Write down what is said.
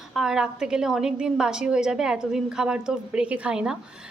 আর রাখতে গেলে অনেক দিন বাসি হয়ে যাবে, এতদিন খাবার তো রেখে খাই না।